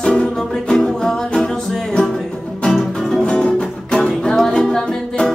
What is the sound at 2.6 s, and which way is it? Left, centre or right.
Music, centre.